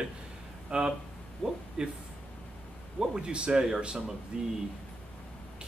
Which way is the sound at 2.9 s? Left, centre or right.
Centre.